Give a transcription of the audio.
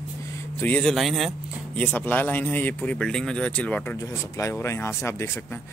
तो ये जो लाइन है ये सप्लाई लाइन है, ये पूरी बिल्डिंग में जो है चिल वाटर जो है सप्लाई हो रहा है, यहाँ से आप देख सकते हैं।